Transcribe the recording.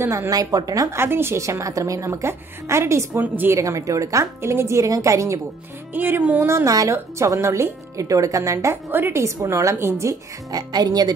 നന്നായി പൊട്ടണം. അതിനുശേഷം മാത്രമേ നമുക്ക് 1/2 ടീസ്പൂൺ ജീരകം ഇട്ട് കൊടുക്കാം, ഇല്ലെങ്കിൽ ജീരകം കരിഞ്ഞു പോകും. ഇനി ഒരു 3-4 ചുവന്നുള്ളി ഇട്ട് കൊടുക്കുന്നുണ്ട്. 1 ടീസ്പൂണോളം ഇഞ്ചി അരിഞ്ഞത്.